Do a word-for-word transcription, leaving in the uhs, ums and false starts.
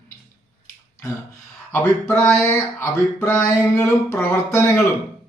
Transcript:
അഭിപ്രായ അഭിപ്രായങ്ങളും പ്രവർത്തനങ്ങളും.